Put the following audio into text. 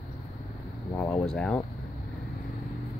While I was out.